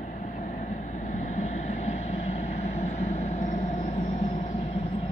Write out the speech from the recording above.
(no speech)